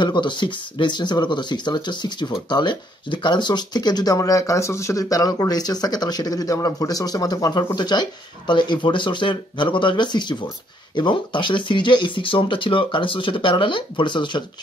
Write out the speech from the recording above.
Value কত? 6। রেজিস্ট্যান্সের value কত? 6। তাহলে হচ্ছে 60 ভোল্ট। তাহলে যদি কারেন্ট সোর্স থেকে যদি আমরা কারেন্ট সোর্সের সাথে প্যারালাল কোনো রেজিস্ট্যান্স থাকে, তাহলে সেটাকে যদি আমরা ভোল্টেজ সোর্সের মাধ্যমে কনভার্ট করতে চাই, তাহলে এই ভোল্টেজ সোর্সের ভ্যালু কত আসবে? 60 ভোল্ট। এবং তার সাথে সিরিজে এই 6 ওহমটা ছিল কারেন্ট সোর্সের সাথে প্যারালালে, ভোল্টেজ সোর্সের সাথে।